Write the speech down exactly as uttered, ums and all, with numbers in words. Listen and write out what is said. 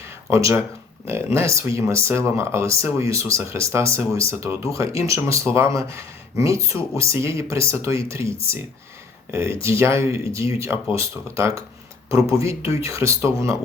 Отже, не своїми силами, але силою Ісуса Христа, силою Святого Духа, іншими словами, міцю усієї Пресвятої Трійці діяють, діють апостоли, так? Проповідують Христову науку.